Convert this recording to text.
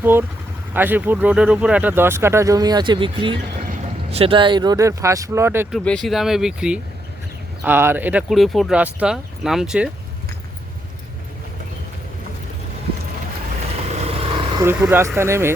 উপর 80 ফুট রোডের উপর একটা 10 কাঠা জমি আছে বিক্রি। সেটা এই রোডের ফার্স্ট প্লট একটু বেশি দামে বিক্রি। আর এটা 20 ফুট রাস্তা নামছে, 20 ফুট রাস্তা নেমে।